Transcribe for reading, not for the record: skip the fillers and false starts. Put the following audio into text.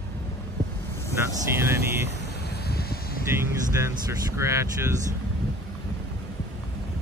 Not seeing any dings, dents, or scratches.